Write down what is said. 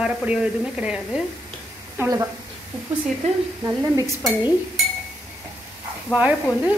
காரப்பொடியோ எதுவுமே கிடையாது. அவ்வளோதான். உப்பு சேர்த்து நல்லா மிக்ஸ் பண்ணி வாழைப்பூ வந்து